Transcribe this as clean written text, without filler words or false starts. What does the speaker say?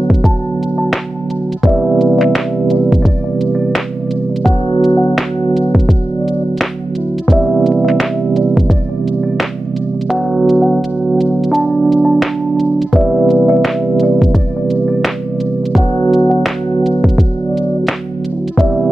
(no speech)